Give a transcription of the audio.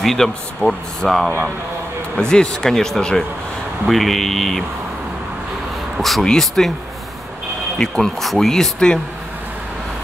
Видом спортзала. Здесь, конечно же, были и ушуисты, и кунгфуисты.